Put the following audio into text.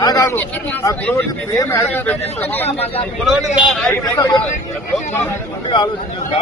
కాదు, ఆ కులవృత్తి same as. ఆలోచించాలి.